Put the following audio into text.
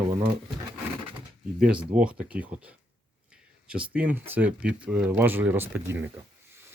Вона йде з двох таких от частин. Це під важелі розподільника.